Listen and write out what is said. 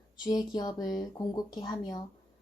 주의 기업을 공고케 하며.